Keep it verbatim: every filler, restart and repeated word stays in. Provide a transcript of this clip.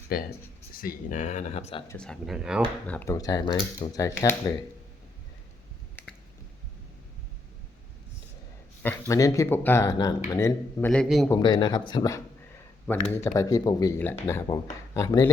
แปด สี่นะนะครับสามจุดสามเป็นเอานะครับตรงใจไหมตรงใจแคปเลย อ่ะมาเน้นพี่ปกอ่านั่นมาเน้นมาเลขวิ่งผมเลยนะครับสำหรับ วันนี้จะไปพี่ปวีแหละนะครับผมอ่ะมาเน้น